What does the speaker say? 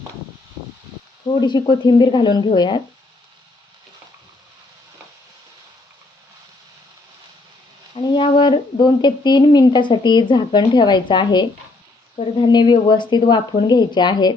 थोडीशी कोथिंबीर घालून घेऊयात. आणि यावर 2 ते 3 मिनिटासाठी झाकण ठेवायचं आहे. कडधान्य व्यवस्थित वाफवून घ्यायचे आहेत.